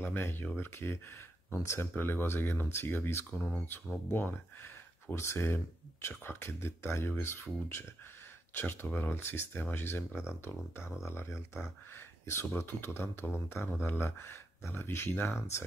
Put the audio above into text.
Meglio, perché non sempre le cose che non si capiscono non sono buone, forse c'è qualche dettaglio che sfugge. Certo però il sistema ci sembra tanto lontano dalla realtà e soprattutto tanto lontano dalla vicinanza.